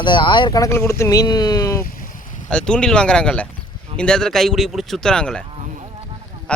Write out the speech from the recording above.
அதை ஆயிரக்கணக்கில் கொடுத்து மீன் அது தூண்டில் வாங்குறாங்கல்ல, இந்த இடத்துல கைப்பிடி பிடிச்சி சுற்றுறாங்கல்ல.